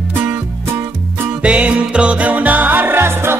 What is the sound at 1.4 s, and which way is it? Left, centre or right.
Music, right.